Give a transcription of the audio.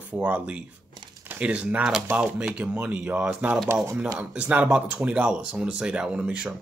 Before I leave. It is not about making money, y'all. It's not about the $20. I want to say that. I want to make sure I'm